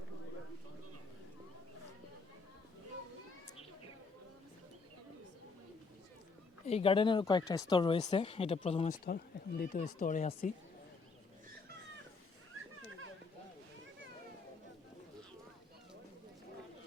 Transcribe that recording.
এই গার্ডেনেরও কয়েকটা স্তর রয়েছে। এটা প্রথম স্তর, এখন দ্বিতীয় স্তরে আছি।